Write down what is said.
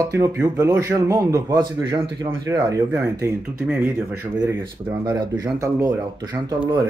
Pattino più veloce al mondo, quasi 200 km/h. Ovviamente io in tutti i miei video faccio vedere che si poteva andare a 200 all'ora, 800 all'ora.